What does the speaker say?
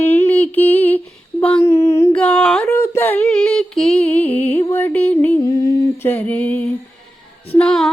తల్లికి బంగారు తల్లికి వడినించరే.